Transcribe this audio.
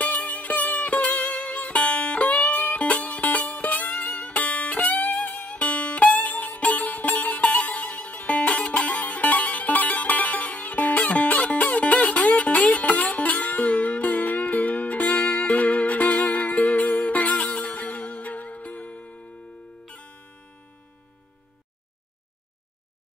(no speech)